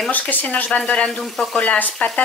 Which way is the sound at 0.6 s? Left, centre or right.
Left.